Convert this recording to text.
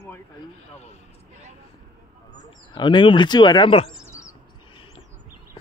അവനെ അങ്ങ് വിളിച്ച് വരാൻ പറ.